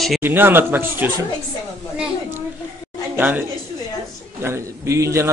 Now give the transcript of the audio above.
Şimdi ne anlatmak istiyorsun? Ne? Yani büyüyünce.